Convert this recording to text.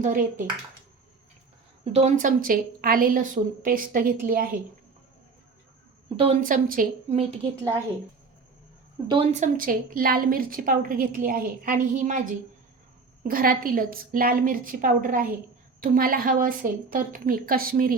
येते. 2 चमचे आले लसूण पेस्ट घेतली आहे. 2 चमचे मीठ घेतलं आहे. 2 चमचे लाल मिरची पावडर घेतली आहे आणि ही माझी घरातीलच लाल मिरची पावडर आहे. तुम्हाला हवं असेल तर तुम्ही काश्मीरी.